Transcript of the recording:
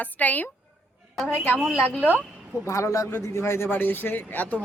First time ভাই কেমন লাগলো? খুব ভালো লাগলো দিদি ভাইদের বাড়ি এসে, এত।